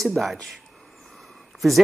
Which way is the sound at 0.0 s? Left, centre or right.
Centre.